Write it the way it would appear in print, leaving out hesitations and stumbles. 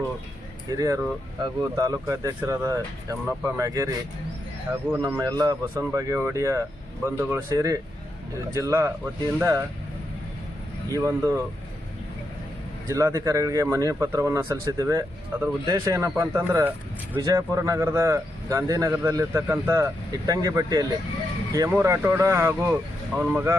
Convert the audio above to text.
ಹಿರಿಯರು ಹಾಗೂ ತಾಲೂಕು ಅಧ್ಯಕ್ಷರಾದ ಯಮನಪ್ಪ ಮ್ಯಾಗೇರಿ ಹಾಗೂ ನಮ್ಮ ಎಲ್ಲ ಬಸವನ ಬಾಗೇವಾಡಿಯ ಬಂಧುಗಳು ಸೇರಿ ಜಿಲ್ಲಾ ವತಿಯಿಂದ ಈ ಒಂದು ಜಿಲ್ಲಾಧಿಕಾರಿಗಳಿಗೆ ಮನವಿ ಪತ್ರವನ್ನು ಸಲ್ಲಿಸಿದ್ದೇವೆ. ಅದರ ಉದ್ದೇಶ ಏನಪ್ಪ ಅಂತಂದ್ರೆ, ವಿಜಯಪುರ ನಗರದ ಗಾಂಧಿನಗರದಲ್ಲಿರ್ತಕ್ಕಂಥ ಇಟ್ಟಂಗಿ ಬಟ್ಟಿಯಲ್ಲಿ ಹೇಮು ರಾಠೋಡ ಹಾಗೂ ಅವನ ಮಗ.